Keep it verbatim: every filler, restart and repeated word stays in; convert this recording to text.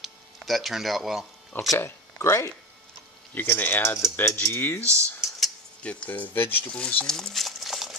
That turned out well. Okay, great. You're gonna add the veggies. Get the vegetables in.